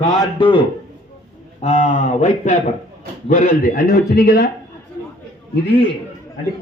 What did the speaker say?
Card, white paper, గొర్రెలది అన్నీ వచ్చినాయి కదా. ఇది అంటే.